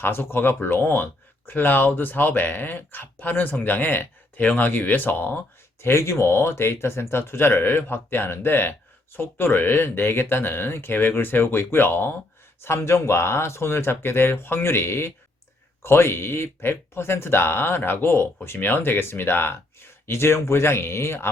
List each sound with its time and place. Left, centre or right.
0.0 s speech: left
5.8 s speech: left